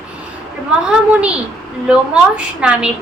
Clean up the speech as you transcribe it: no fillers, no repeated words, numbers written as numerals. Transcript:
মহামুনি লোমশ নামে।